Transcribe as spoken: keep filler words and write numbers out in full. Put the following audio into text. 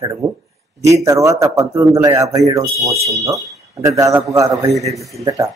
దీని తర్వాత పంతొమ్మిది వందల యాభై ఏడవ సంవత్సరంలో, అంటే దాదాపుగా అరవై ఐదేళ్ల కిందట.